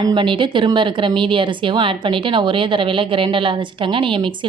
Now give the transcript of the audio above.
On பண்ணிவிட்டு திரும்ப இருக்கிற மீதி அரிசியவும் ஆட் பண்ணிவிட்டு நான் ஒரே தடவையில் கிரைண்டரில் அரைச்சிட்டேங்க. நீங்கள் மிக்சியில்.